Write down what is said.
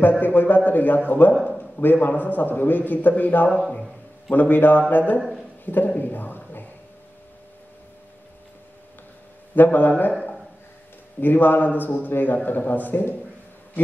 පැත්තේ කොයි පැත්තට ගියත් ඔබ ඔබේ මනස සතුටුයි. ඔබේ චිත්ත පීඩාවක් නෑ. මොන පීඩාවක් නැද්ද? හිතට පීඩාවක් නෑ. දැන් බලන්න ගිරිමානන්ද සූත්‍රය ගත්තට පස්සේ.